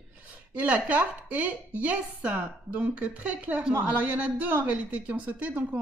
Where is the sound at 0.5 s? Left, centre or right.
Right.